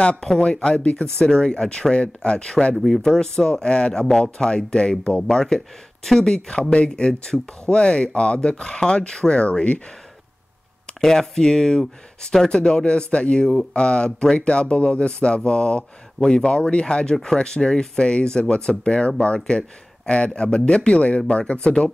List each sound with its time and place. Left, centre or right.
0.0 s speech: centre
2.7 s speech: centre
3.0 s speech: centre
10.9 s speech: centre